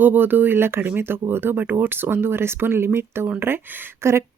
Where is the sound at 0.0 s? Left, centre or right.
Right.